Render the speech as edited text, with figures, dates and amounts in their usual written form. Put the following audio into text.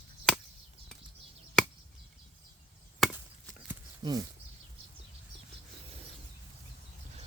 อืม